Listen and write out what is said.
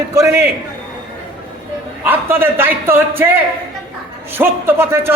করিনি। আপনাদের দায়িত্ব হচ্ছে সত্য পথে।